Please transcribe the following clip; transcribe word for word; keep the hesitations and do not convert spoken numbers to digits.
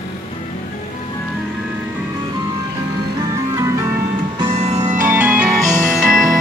(no speech)